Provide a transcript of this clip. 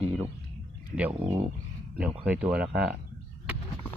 ดีลูก เดี๋ยวเคยตัวแล้วก็